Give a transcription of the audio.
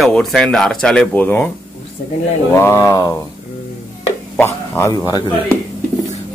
ஒரு செகண்ட் அரைச்சாலே போதும். வாவ், பா ஆவி பறக்குது.